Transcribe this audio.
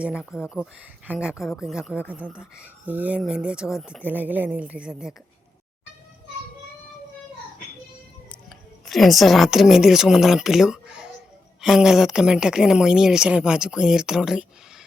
Design ಹಾಕೋಬೇಕು, ಹಂಗೆ ಹಾಕೋಬೇಕು, ಹಿಂಗೆ ಹಾಕೋಬೇಕು ಅಂತಂತ. ಏನು ಮೆಹಂದಿ ಹಚ್ಕೋತ ತಲೆಯಾಗಿಲ್ಲ, ಏನಿಲ್ಲ ರೀ ಸದ್ಯಕ್ಕೆ. ಫ್ರೆಂಡ್ಸ್, ರಾತ್ರಿ ಮೆಹಂದಿ ಇಳಿಸ್ಕೊಂಬಂದಳ ಪಿಲ್ಲು. ಹೆಂಗದ ಕಮೆಂಟ್ ಹಾಕ್ರಿ. ನಮ್ಮ ಮೊಯ್ನಿ ಇಳಿಸ್ಯಾರ, ಬಾಜು ಕೊಯ್ನಿ ಇರ್ತಾರೆ ನೋಡ್ರಿ.